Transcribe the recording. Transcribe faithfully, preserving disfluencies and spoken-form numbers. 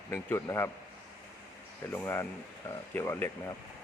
หนึ่งจุดนะครับ เป็นโรงงานเอ่อเกี่ยวกับเหล็กนะครับ